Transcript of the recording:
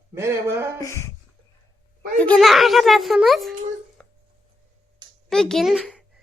Merhaba. Bugün arkadaşımız bugün.